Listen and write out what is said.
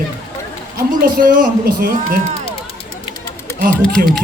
안 불렀어요? 안 불렀어요? 네. 아, 오케이.